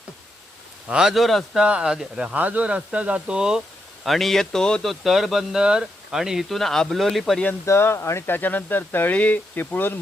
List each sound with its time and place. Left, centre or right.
0.9 s speech: centre
1.6 s speech: centre
2.3 s speech: right
4.0 s speech: centre
6.6 s speech: centre
7.6 s speech: left
8.3 s speech: left